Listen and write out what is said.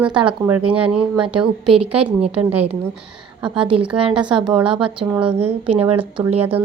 തിളക്കുമ്പോഴേക്കും ഞാൻ മറ്റേ ഉപ്പേരിക്ക് അരിഞ്ഞിട്ടുണ്ടായിരുന്നു. അപ്പോൾ അതിലേക്ക് വേണ്ട സബോള, പച്ചമുളക്, പിന്നെ വെളുത്തുള്ളി അതൊന്ന്.